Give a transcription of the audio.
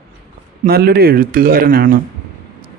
നല്ലൊരു എഴുത്തുകാരനാണ്.